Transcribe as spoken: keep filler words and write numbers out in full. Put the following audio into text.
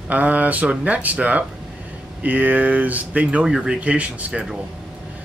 Uh, so next up is they know your vacation schedule.